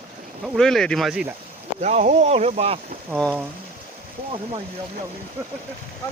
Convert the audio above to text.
ဦးလေးလေဒီမှာရှိလား။ ဒါဟိုးအောက်ထဲပါ။ ဩ။ ဟိုးအောက်ထဲမှာရေတော့မရောက်ဘူး။